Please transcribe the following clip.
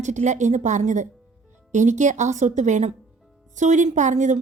എന്ന് പറഞ്ഞത്. എനിക്ക് ആ സ്വത്ത് വേണം. സൂര്യൻ പറഞ്ഞതും.